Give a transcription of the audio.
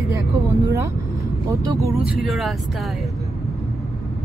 দেখো বন্ধুরা, কত গরু ছিল রাস্তায়।